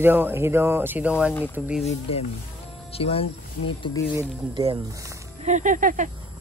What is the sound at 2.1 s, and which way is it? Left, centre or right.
Speech, left.